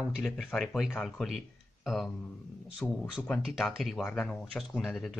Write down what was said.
Utile per fare poi i calcoli su quantità che riguardano ciascuna delle due.